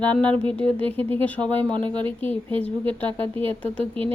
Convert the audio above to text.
রান্নার ভিডিও দেখে দেখে সবাই মনে করে কি ফেসবুকের টাকা দিয়ে এত তো কিনে।